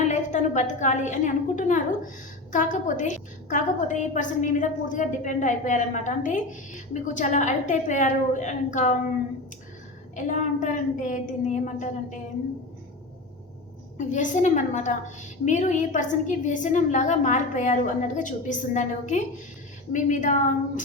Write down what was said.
Life తను బతకాలి అని అనుకుంటున్నారు. కాకపోతే ఈ పర్సన్ మీ మీద పూర్తిగా డిపెండ్ అయిపోయారనమాట. అంటే మీకు చాలా అడిక్ట్ అయిపోయారు. ఇంకా ఎలా అంటారంటే, దీన్ని ఏమంటారంటే వ్యసనం అనమాట. మీరు ఈ పర్సన్కి వ్యసనం లాగా మారిపోయారు అన్నట్టుగా చూపిస్తుందండి. ఓకే, మీ మీద.